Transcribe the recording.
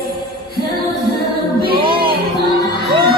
Hello, hello, baby.